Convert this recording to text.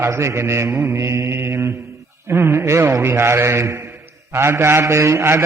အာစိကနေမုနိဧဝံဝိဟာရေအာတာပိအာတ